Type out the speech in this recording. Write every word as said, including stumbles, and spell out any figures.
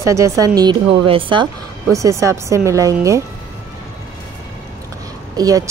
जैसा नीड हो वैसा उस हिसाब से मिलाएंगे। ये।